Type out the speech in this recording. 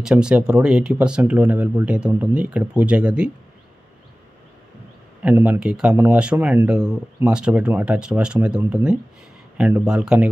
HMC approved, 80% loan availability అయితే ఉంటుంది. ఇక్కడ పూజ గది అండ్ మనకి common washroom and master bedroom attached washroom అయితే ఉంటుంది. And balcony.